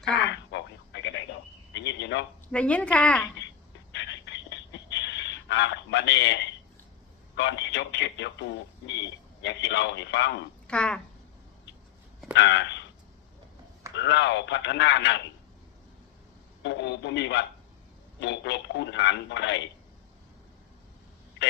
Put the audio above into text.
ค่ะ บอกให้ไปกันได้ดอกได้ยินอยู่เนาะ ได้ยินค่ะ บัดนี้ก่อนที่จบคลิปเดี๋ยวปู่มีหยังสิเล่าให้ฟัง ค่ะ ลาวพัฒนานั่น ปู่บ่มีวัดบวกลบคูณหารบ่ได้ แต